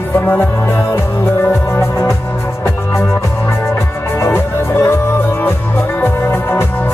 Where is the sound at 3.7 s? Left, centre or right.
Left.